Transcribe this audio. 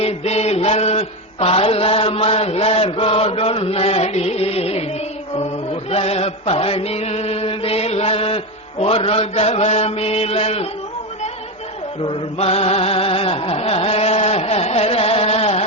திலல் பல மலர் கொடுநடி ஊற பணிந்திலல் ஒரு தவமிலல்.